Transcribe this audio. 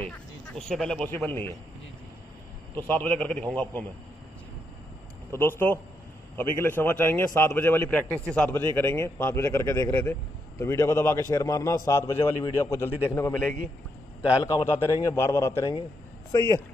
उससे पहले पॉसिबल नहीं है। तो 7 बजे करके दिखाऊंगा आपको मैं। तो दोस्तों अभी के लिए क्षमा चाहेंगे, 7 बजे वाली प्रैक्टिस थी, 7 बजे ही करेंगे, 5 बजे करके देख रहे थे। तो वीडियो को दबा के शेयर मारना, 7 बजे वाली वीडियो आपको जल्दी देखने को मिलेगी। तहलका मचाते रहेंगे, बार बार आते रहेंगे। सही है।